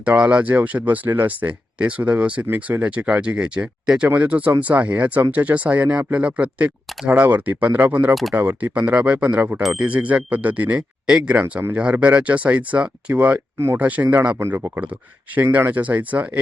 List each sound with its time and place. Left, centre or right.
0.0 s speech: centre; by 14.7 s right
15.5 s speech: right